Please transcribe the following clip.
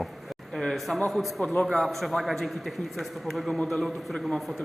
Samochód z podloga przewaga dzięki technice stopowego modelu, do którego mam fotel.